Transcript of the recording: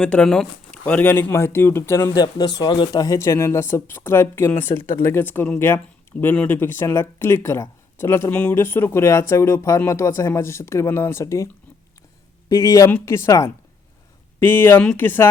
मित्रांनो, ऑर्गॅनिक माहिती यूट्यूब चॅनलमध्ये आपलं स्वागत आहे. चॅनलला सबस्क्राईब केलं नसेल तर लगेच करून घ्या, बेल नोटिफिकेशनला क्लिक करा. चला तर मग व्हिडिओ सुरू करूया. आजचा व्हिडिओ फार महत्त्वाचा आहे माझ्या शेतकरी बांधवांसाठी. PM किसान, PM किसान.